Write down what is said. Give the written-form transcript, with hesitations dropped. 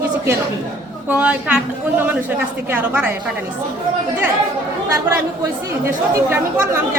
গেছি কেন? কয় কাঠ অন্য মানুষের কাছ থেকে আরো বাড়ায় টাকা নিচ্ছে, বুঝলে? তারপরে আমি কইছি যে সচিবকে আমি বললাম যে।